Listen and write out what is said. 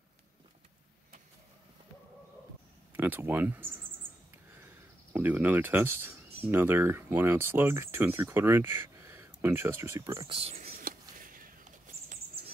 That's one. We'll do another test. Another 1 ounce slug, 2 3/4 inch, Winchester Super X.